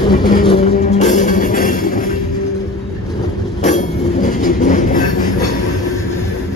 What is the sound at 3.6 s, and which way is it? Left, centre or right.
Train, left.